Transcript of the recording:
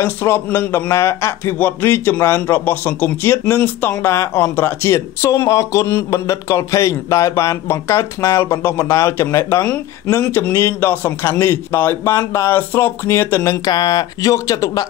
ស្របនឹងដំណើរអភិវឌ្ឍរីកចម្រើនរបស់សង្គមជាតិនិងស្តង់ដារអន្តរជាតិ។ សូមអរគុណបណ្ឌិតកុលផេងដែលបានបង្កើតថ្នាលបណ្ដុះបណ្ដាលចំណេះដឹងនិងជំនាញដ៏សំខាន់នេះ ដោយបានដើរស្របគ្នាទៅនឹងការយកចិត្តទុកដាក់។